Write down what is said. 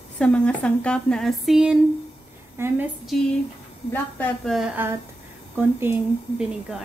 Sa mga sangkap na asin, MSG, black pepper at konting vinegar.